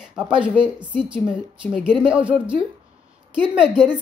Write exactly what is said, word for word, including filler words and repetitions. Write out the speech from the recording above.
Papa, je vais, si tu me, tu me guéris. Mais aujourd'hui, qu'il me guérisse.